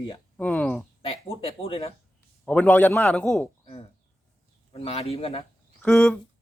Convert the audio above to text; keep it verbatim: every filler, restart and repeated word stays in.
อืม แตะปุ๊ดแตะปุ๊ดเลยนะ อ๋อเป็นวาล์วยันมาทั้งคู่ เออมันมาดีเหมือนกันนะ คือ